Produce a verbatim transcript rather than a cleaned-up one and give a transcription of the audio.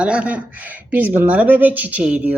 Biz bunlara bebe çiçeği diyoruz.